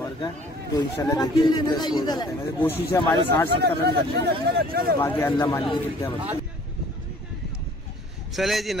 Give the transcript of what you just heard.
Over का, तो इंशाल्लाह देखिए कितने स्कोर करते हैं। वैसे कोशिश है हमारी 60-70 रन करने की, बाकी अल्लाह मालिक की क्या बनता है। चले जी।